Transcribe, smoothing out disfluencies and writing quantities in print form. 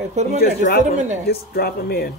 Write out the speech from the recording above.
Put them in there. Just put them in there. Just drop them in.